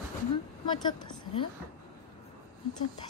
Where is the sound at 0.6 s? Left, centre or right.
Centre.